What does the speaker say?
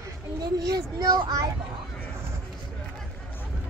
And then he has no eyeball.